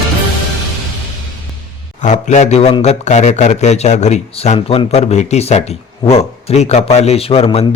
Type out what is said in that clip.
आपल्या दिवंगत कार्यकर्त्याच्या घरी सांत्वनपर भेटीसाठी व श्री कपालेश्वर मंदिर.